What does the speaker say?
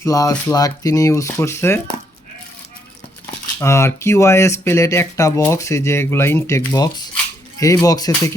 Slug তিনি use করছে। আর কিউআইএস plate একটা বক্স, এই যে এগুলা ইনটেক বক্স, এই বক্সে থেকে।